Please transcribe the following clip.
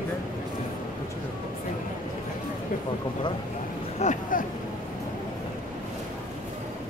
¿Para comprar?